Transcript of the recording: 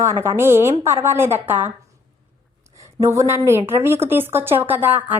అనగానే, ఏం పర్వాలేదక్క, నువ్వు నన్ను ఇంటర్వ్యూకి తీసుకొచ్చావు కదా.